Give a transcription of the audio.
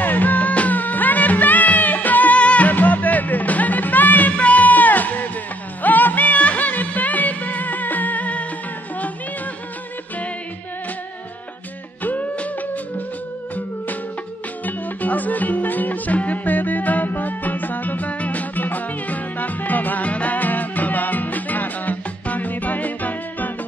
Honey baby, honey baby, oh me a honey baby, oh me a honey baby. Ooh, honey baby, baby, baby, oh me a honey baby, baby, baby, baby, honey baby.